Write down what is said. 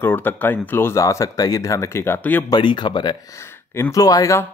करोड़ तक का इनफ्लोज आ सकता है, ये ध्यान रखिएगा। तो ये बड़ी खबर है, इनफ्लो आएगा।